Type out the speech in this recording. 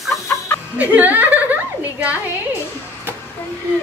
निगाहें।